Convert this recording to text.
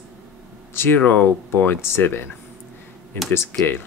0.7 in the scale.